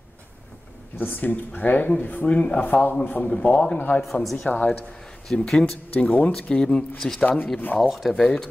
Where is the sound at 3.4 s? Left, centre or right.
Centre.